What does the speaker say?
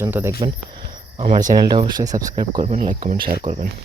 পর্যন্ত দেখবেন। আমার চ্যানেলটা অবশ্যই সাবস্ক্রাইব করবেন, like, comment, share করবেন।